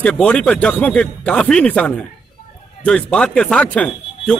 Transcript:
के बॉडी पर जख्मों के काफी निशान हैं, जो इस बात के साक्ष्य हैं कि।